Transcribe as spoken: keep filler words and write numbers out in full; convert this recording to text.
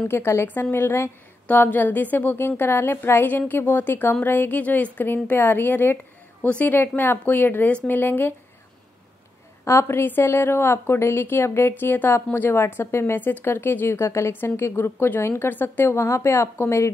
के कलेक्शन मिल रहे हैं, तो आप जल्दी से बुकिंग करा लें। प्राइस इनकी बहुत ही कम रहेगी, जो स्क्रीन पे आ रही है रेट उसी रेट में आपको ये ड्रेस मिलेंगे। आप रीसेलर हो, आपको डेली की अपडेट चाहिए तो आप मुझे व्हाट्सएप पे मैसेज करके जीविका कलेक्शन के ग्रुप को ज्वाइन कर सकते हो। वहाँ पे आपको मेरी।